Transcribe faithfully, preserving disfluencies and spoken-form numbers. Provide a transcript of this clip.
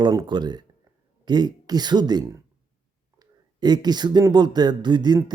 করে কি কিছুদিন, এই কিছুদিন বলতে দুই দিন।